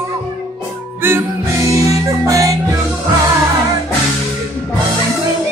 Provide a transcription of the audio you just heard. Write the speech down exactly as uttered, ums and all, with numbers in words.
The mean when you cry.